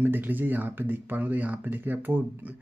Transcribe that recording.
देख लीजिए यहाँ पे देख पा रहा हूँ तो यहाँ पे देखिए आपको।